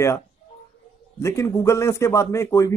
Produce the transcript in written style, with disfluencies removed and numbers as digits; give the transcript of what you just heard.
गया। लेकिन गूगल ने उसके बाद में कोई भी।